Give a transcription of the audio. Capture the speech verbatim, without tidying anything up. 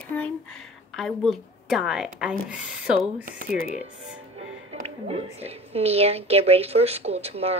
Time, I will die. I'm so serious. I'm really serious. Mia, get ready for school tomorrow.